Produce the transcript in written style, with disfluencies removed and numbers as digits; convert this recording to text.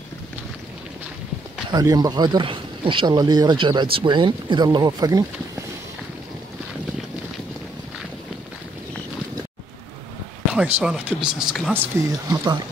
حاليا بغادر، وإن شاء الله لي رجع بعد أسبوعين إذا الله وفقني. هاي صالة ال business class في مطار.